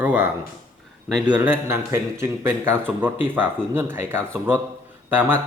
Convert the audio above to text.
ระหว่าง นายเดือนและนางเพ็ญจึงเป็นการสมรสที่ฝ่าฝืนเงื่อนไขการสมรสตามมา